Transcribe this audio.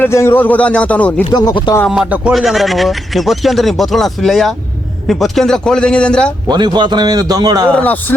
దెంగి రోజు గోదాం దెంగతాను నీ దొంగ కుత్తా అమ్మాట కోళ్ళు దెంగరా నువ్వు. నీ బతికేంద్ర, నీ బతుకులు నా సుల్లయ్యా, నీ బతికేంద్ర కోళ్ళు దెంగేదేంద్రా? వణికిపోతున్నావేంది దొంగోడా? నా.